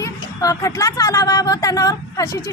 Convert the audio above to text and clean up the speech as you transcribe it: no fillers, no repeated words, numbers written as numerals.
खटला चालावा व त्यांनावर फाशीची.